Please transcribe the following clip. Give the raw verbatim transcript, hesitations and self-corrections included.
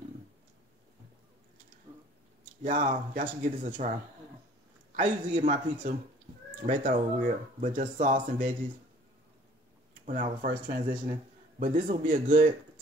Y'all, y'all should give this a try. I usually get my pizza, they thought it was weird, but just sauce and veggies when I was first transitioning. But this will be a good